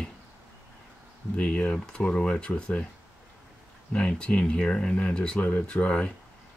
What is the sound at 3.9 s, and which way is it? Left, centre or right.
Speech, centre.